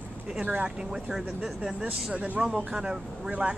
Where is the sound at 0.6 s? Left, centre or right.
Centre.